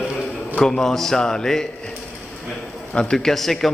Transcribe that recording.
comment ça allait. En tout cas, c'est comme